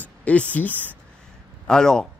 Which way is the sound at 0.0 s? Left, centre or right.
Centre.